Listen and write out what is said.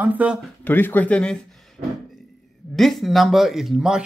Answer to this question is, this number is much